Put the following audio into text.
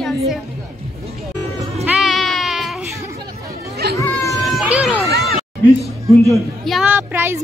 क्यों रो? मिस गुंजन। यहाँ प्राइज।